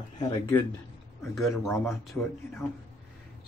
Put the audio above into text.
Had a good aroma to it, you know.